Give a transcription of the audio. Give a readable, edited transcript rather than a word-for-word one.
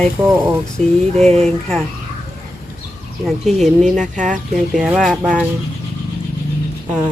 ก็ออกสีแดงค่ะ อย่างที่เห็นนี้นะคะ เพียงแต่ว่าบาง